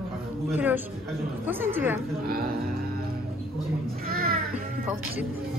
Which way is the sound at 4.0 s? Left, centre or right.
Right.